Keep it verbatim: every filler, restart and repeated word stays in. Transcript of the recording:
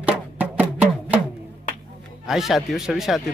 हाय साथी हो, सभी साथी।